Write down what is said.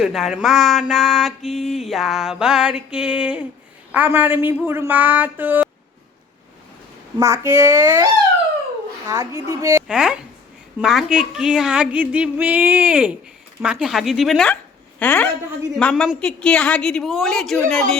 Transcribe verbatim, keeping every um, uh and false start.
সোনার মা নাকি আবার কে? আমার মিভুর মা তো মাকে হাগি দিবে। হ্যাঁ, মাকে কে হাগি দিবে? মাকে হাগি দিবে না? হ্যাঁ, মাম্মামকে কে হাগি দিবে? ওলে সোনা।